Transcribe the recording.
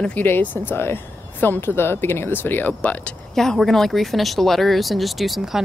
A few days since I filmed the beginning of this video, but yeah, we're gonna like refinish the letters and just do some kind